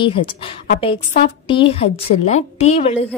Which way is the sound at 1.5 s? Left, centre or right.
Centre.